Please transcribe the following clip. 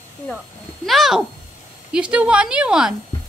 No. No! You still want a new one?